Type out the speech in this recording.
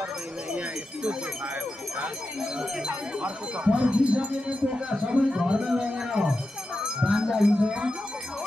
पर्खिसकेको टोका सबै घरमा लगेर बाँध्दा हुन्छ।